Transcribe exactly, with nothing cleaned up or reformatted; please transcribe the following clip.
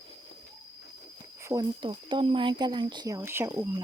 ฝนตกต้นไม้กำลังเขียวชอุ่ม。